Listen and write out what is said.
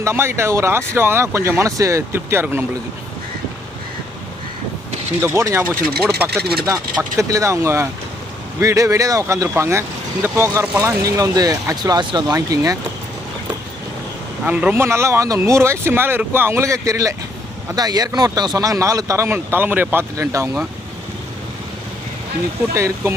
அந்த அம்மா கிட்ட ஒரு ஆசீர்வாதம் வாங்கினா கொஞ்சம் மனசு திருப்தியாக இருக்கும் நம்மளுக்கு. இந்த போர்டு ஞாபகம் வச்சு, இந்த போர்டு பக்கத்து வீடு தான், பக்கத்துலேயே தான் அவங்க வீடு, வெளியே தான் உட்காந்துருப்பாங்க. இந்த போக்குறப்பெல்லாம் நீங்களும் வந்து ஆக்சுவலாக ஆசீர்வாதம் வாங்கிக்கிங்க. நான் ரொம்ப நல்லா வாழ்ந்தோம். 100 வயசு மேலே இருக்கும், அவங்களுக்கே தெரியல. அதான் ஏற்கனவே ஒருத்தவங்க சொன்னாங்க, 4 தலைமுறையை பார்த்துட்டேன்ட்டு அவங்க. இனி கூட்டம் இருக்கும்.